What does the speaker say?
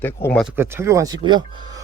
때 꼭 마스크 착용하시고요.